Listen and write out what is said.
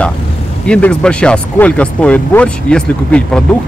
Индекс борща. Сколько стоит борщ, если купить продукт?